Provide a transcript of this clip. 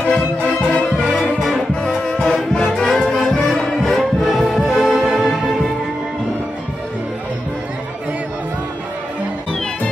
(no speech)